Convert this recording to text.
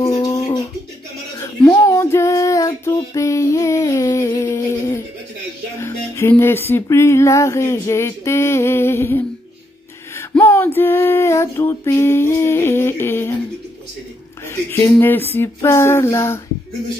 Mon Dieu a tout payé. Je ne suis plus la rejetée. Mon Dieu a tout payé. Je ne suis pas là.